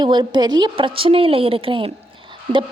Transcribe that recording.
ஒரு பெரிய பிரச்சனையில் இருக்கிறேன். இந்த.